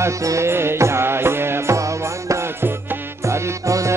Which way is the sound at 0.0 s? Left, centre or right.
Right.